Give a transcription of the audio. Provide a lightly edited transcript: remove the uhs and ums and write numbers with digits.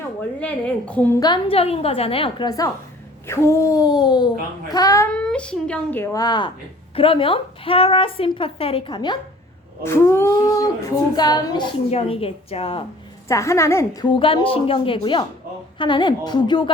원래는 공감적인 거잖아요. 그래서 교감신경계와 그러면 parasympathetic 하면 부교감신경이겠죠. 자, 하나는 교감신경계고요. 하나는 부교감.